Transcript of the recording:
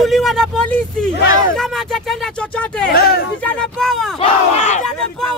Uliwa na polisi kama hajatenda chochote. Vijana power! Vijana power!